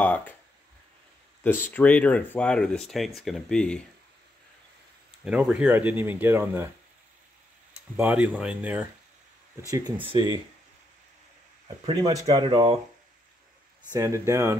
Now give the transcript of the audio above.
The straighter and flatter this tank's going to be. And over here, I didn't even get on the body line there, but you can see I pretty much got it all sanded down.